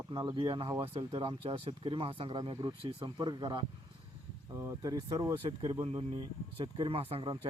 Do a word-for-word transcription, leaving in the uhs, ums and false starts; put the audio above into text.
आपणाला बियाणं हवं असेल तर आमच्या शेतकरी महासंग्राम या ग्रुपशी संपर्क करा. अ, तरी सर्व शेतकरी बंधूंनी शेतकरी महासंग्रामच्या.